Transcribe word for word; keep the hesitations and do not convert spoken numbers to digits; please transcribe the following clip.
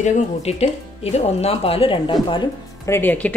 ജീരകം കൂട്ടിയിട്ട് ഇത് ഒന്നാം പാലും രണ്ടാം പാലും റെഡിയാക്കിയിട്ട്.